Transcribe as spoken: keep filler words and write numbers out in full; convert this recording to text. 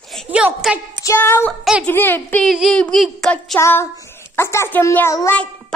Я качал, качал. Поставьте мне лайк.